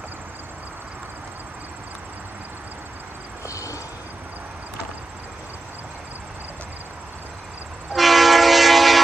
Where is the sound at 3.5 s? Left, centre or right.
Left.